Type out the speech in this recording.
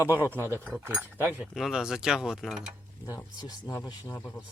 Наоборот надо крутить, так же? Ну да, затягувати надо. Да, всю наоборот.